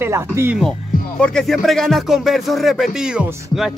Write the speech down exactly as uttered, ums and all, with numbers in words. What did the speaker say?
Te lastimo. Porque siempre ganas con versos repetidos. No.